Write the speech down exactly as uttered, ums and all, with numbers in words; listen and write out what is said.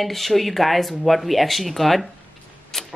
And show you guys what we actually got.